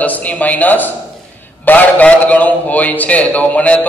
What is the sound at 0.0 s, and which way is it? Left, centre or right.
A man's voice, centre.